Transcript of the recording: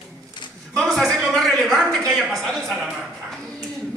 Vamos a hacer lo más relevante que haya pasado en Salamanca.